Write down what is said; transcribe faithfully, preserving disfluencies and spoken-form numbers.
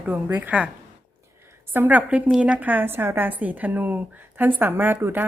ดวงด้วยค่ะ สำหรับคลิปนี้นะคะ ชาวราศีธนู ท่านสามารถดูได้